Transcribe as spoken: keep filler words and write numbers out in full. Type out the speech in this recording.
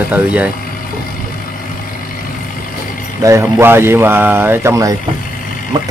Từ về. Đây hôm qua vậy mà ở trong này mất.